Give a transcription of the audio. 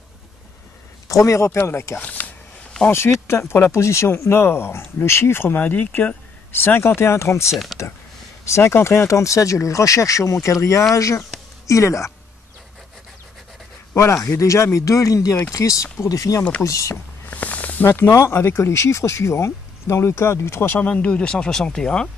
Premier repère de la carte. Ensuite, pour la position nord, le chiffre m'indique 51,37. 51,37, je le recherche sur mon quadrillage, il est là. Voilà, j'ai déjà mes deux lignes directrices pour définir ma position. Maintenant, avec les chiffres suivants, dans le cas du 322-261,